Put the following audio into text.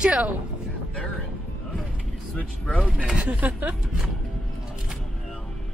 Joe. Duren. You switched road names. Somehow.